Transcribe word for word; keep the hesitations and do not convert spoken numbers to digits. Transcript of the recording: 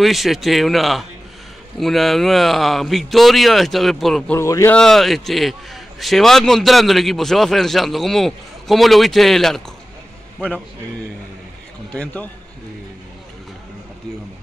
Luis, este, una, una nueva victoria, esta vez por, por goleada. Este, se va encontrando el equipo, se va afianzando. ¿Cómo, cómo lo viste el arco? Bueno, eh, contento. Eh, creo que los primeros partidos hemos